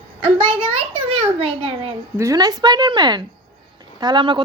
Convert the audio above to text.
আমি স্পাইডারম্যান, তুমিও স্পাইডারম্যান। দুজনাই স্পাইডারম্যান। তাহলে আমরা।